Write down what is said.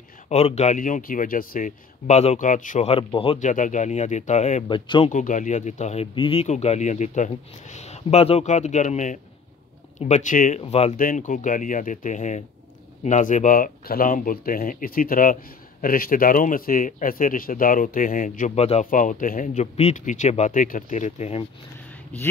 और गालियों की वजह से। बाज़ औक़ात शौहर बहुत ज़्यादा गालियाँ देता है, बच्चों को गालियाँ देता है, बीवी को गालियाँ देता है। बाज़ औक़ात घर में बच्चे वालिदैन को गालियाँ देते हैं, नाज़ेबा कलाम बोलते हैं। इसी तरह रिश्तेदारों में से ऐसे रिश्तेदार होते हैं जो बदअफ़ा होते हैं, जो पीठ पीछे बातें करते रहते हैं। ये।